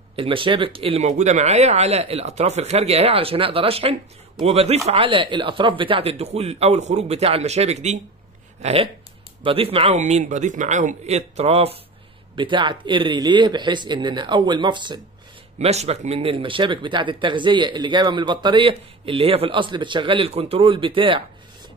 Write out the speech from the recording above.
المشابك اللي موجودة معايا على الأطراف الخارجية اهي علشان أقدر اشحن، وبضيف على الأطراف بتاعه الدخول أو الخروج بتاع المشابك دي اهي، بضيف معاهم مين؟ بضيف معاهم أطراف بتاعه ال relay، بحيث ان أنا أول ما افصل مشبك من المشابك بتاعه التغذية اللي جايبه من البطارية اللي هي في الأصل بتشغل ال control بتاع.